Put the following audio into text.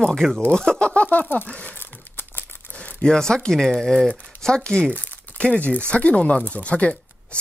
も開けるぞ。いや、さっきね、さっき、ケネジ、酒飲んだんですよ、酒。